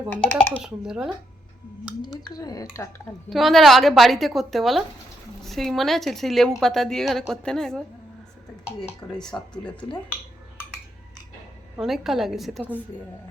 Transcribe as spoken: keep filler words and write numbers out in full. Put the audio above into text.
গন্ধটা খুব সুন্দর বলো। টাটকা ঘি। তোমাদের আগে বাড়িতে করতে বলো, সেই মনে আছে, সেই লেবু পাতা দিয়ে ঘরে করতে না একবার? সেটা ঘি করে সব তুলে তুলে। অনেক কাল আগে সে তখন।